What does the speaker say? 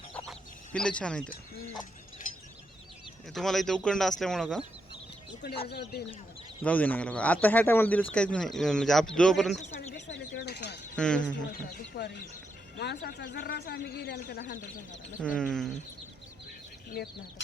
पिल्ले छान आहेत. तुम्हाला इथे उकंडा असल्यामुळं का? उकंड्यावर जाऊ दे ना. जाऊ दे ना गेला का? आता ह्या टायमाला दिलंच काहीच नाही, म्हणजे आप जोपर्यंत बसायला तेवढं का दुपारी माणसाचा जरासा आम्ही गेले आणि त्याला हांडा जरा नेत नाही.